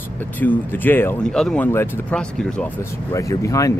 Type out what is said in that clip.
To the jail, and the other one led to the prosecutor's office right here behind me.